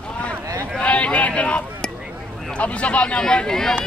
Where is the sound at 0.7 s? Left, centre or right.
Left.